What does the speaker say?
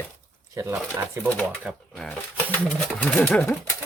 เคล็ดลับอาจสิบ่บอกครับ อ่า